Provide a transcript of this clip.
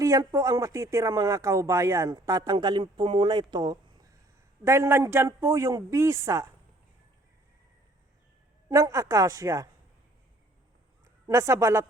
Yan po ang matitira, mga kaubayan. Tatanggalin po muna ito dahil nandyan po yung bisa ng akasya. Nasa balat.